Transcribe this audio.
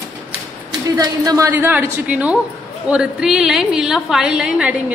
இப்படிதான் இந்த மாதிரி தான் அடிச்சுக்கணும். ஒரு 3 லைன் இல்லை 5 லைன் அடிங்க.